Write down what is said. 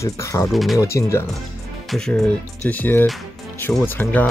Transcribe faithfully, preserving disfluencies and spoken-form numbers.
是卡住没有进展了，就是这些食物残渣。